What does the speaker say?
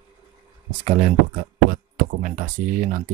Sekalian buat dokumentasi nanti.